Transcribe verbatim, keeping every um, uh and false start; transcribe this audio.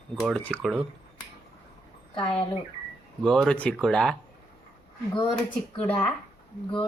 గోడు చిక్కుడు. కాయలు. గోరు చిక్కుడా? గోరు చిక్కుడా. గో.